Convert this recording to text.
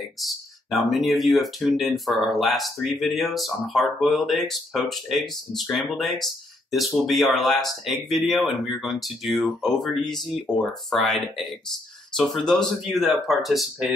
Eggs. Now, many of you have tuned in for our last three videos on hard-boiled eggs, poached eggs, and scrambled eggs. This will be our last egg video, and we are going to do OverEZ or fried eggs. So for those of you that have participated